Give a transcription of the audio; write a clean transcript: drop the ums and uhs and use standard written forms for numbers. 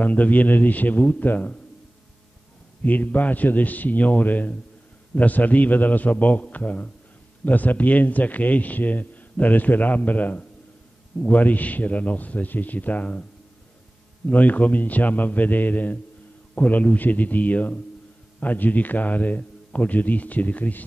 Quando viene ricevuta, il bacio del Signore, la saliva della sua bocca, la sapienza che esce dalle sue labbra, guarisce la nostra cecità. Noi cominciamo a vedere con la luce di Dio, a giudicare col giudizio di Cristo.